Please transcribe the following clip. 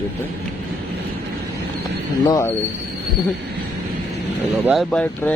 ન આવે. ચલો, bye bye train.